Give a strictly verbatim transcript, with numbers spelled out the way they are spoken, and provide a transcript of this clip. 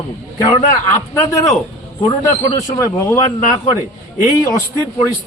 কেননা আপনাদেরও কোনো না কোনো সময়, ভগবান না করে, এই অস্থির পরিস্থিতি।